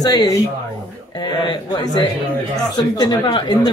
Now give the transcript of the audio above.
Saying, what is it? Something about in the